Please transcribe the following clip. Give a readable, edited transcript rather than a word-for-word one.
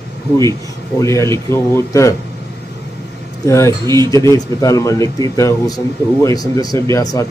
هئي. اوليا لکيو هو ته هي جڏهن اسپتال مان نڪتي ته هو ۽ سندس ٻيا ساٿي.